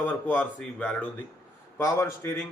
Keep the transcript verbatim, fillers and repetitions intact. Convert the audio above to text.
వరకు RC valid ఉంది. Power steering.